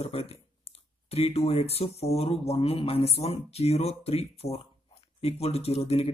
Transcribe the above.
సరిపోయింది. 3 2x 4 1 -1 0 3 4 equal to 0. దీనికి.